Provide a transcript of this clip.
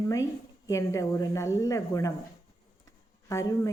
என்ற ஒரு நல்ல குணம். அருமை.